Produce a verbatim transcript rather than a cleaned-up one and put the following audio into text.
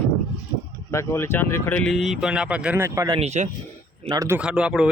બાકી ઓલી ચાંદરી ખડેલી એ પણ આપણા ઘરના જ પાડાની છે અને અડધું ખાડું આપણું.